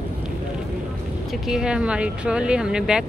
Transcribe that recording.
चुकी है हमारी ट्रॉली, हमने बैग।